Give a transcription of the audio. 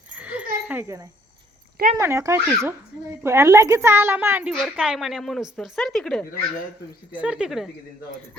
आहे का नाही? काय म्हण्या, काय तुझं? आणि लगेच आला मांडीवर. काय म्हण्या म्हणूस तर. सर तिकडं, सर तिकडं.